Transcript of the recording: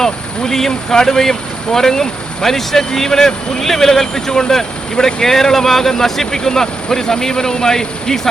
പുലിയും കടുവയും കുരങ്ങും മനുഷ്യജീവനെ പുല്ല് വില കൽപ്പിച്ചുകൊണ്ട് ഇവിടെ കേരളമാകെ നശിപ്പിക്കുന്ന ഒരു സമീപനവുമായി ഈ.